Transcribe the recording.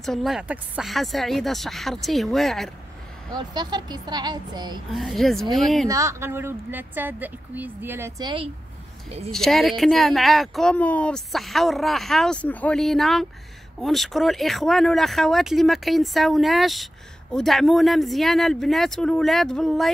الله يعطيك الصحة سعيدة، شحرتيه واعر. والفاخر كيصرع اتاي. جا زوين. غنوليو البنات حتى هاد الكويس ديال اتاي. شاركنا معاكم وبالصحه والراحة، وسمحوا لينا ونشكروا الاخوان والأخوات اللي ما كينساوناش ودعمونا مزيانه البنات والولاد بالله.